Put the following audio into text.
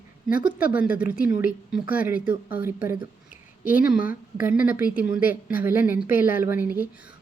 ನಗುತ್ತಾ ಬಂದ ಧೃತಿ ನೋಡಿ ಮುಖ ಅರಳಿತು ಅವರಿಬ್ಬರದು. ಏನಮ್ಮ, ಗಂಡನ ಪ್ರೀತಿ ಮುಂದೆ ನಾವೆಲ್ಲ ನೆನಪೇ ಇಲ್ಲ ಅಲ್ವಾ ನಿನಗೆ?